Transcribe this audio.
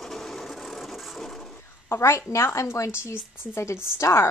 All right, now I'm going to use, since I did star,